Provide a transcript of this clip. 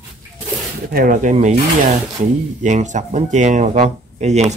Tiếp theo là cây mỹ vàng sọc Bến Tre nha bà con. Cây vàng.